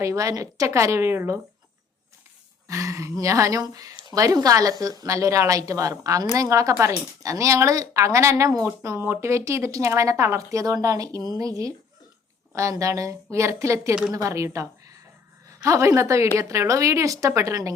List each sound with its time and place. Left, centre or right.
0.0 s speech: right
2.6 s a woman's voice: right